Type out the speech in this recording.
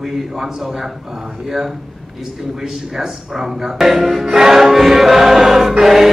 We also have here distinguished guests from Happy birthday.